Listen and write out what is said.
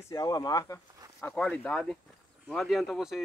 A marca, a qualidade. Não adianta você.